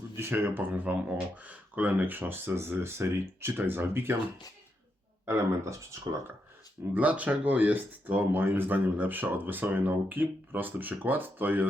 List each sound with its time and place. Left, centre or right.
0.2 s speech: right
5.2 s speech: right
6.9 s speech: centre